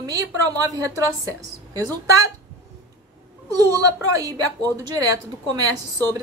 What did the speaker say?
E promove retrocesso. Resultado? Lula proíbe acordo direto do comércio sobre